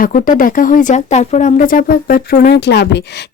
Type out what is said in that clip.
ঠাকুরটা দেখা হয়ে যাক, তারপর আমরা যাবো একবার প্রণয় ক্লাবে।